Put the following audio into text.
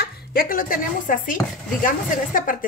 Ya que lo tenemos así, digamos en esta parte.